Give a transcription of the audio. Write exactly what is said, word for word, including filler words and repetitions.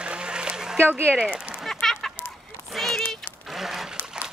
Go get it. Sadie.